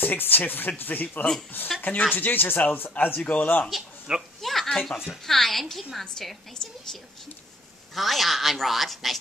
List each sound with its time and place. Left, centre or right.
0.0 s speech: left
3.7 s a sound: centre
4.6 s a woman's voice: centre